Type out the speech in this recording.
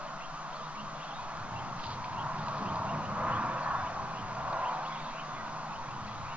(no speech)